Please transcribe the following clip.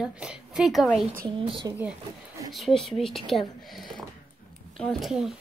Figurating, so yeah, it's supposed to be together. Okay.